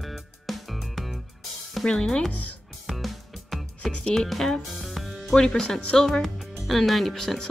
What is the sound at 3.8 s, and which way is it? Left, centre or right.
Music, left.